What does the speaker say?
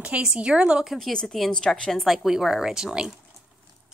In case you're a little confused with the instructions like we were originally.